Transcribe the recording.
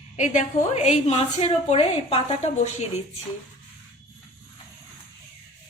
এই দেখো, এই মাছের ওপরে এই পাতাটা বসিয়ে দিচ্ছি।